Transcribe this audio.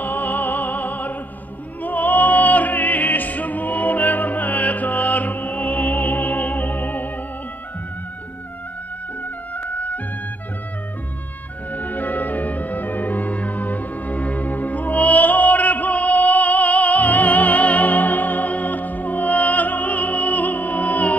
Moris munem metaru.